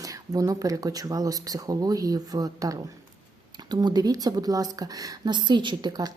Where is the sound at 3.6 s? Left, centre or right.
Right.